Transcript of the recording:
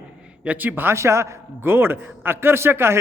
याची भाषा गोड, आकर्षक आहे.